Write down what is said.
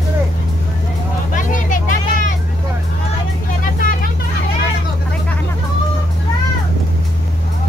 Balhin, dagan. Sila na sa. Aray ka anak.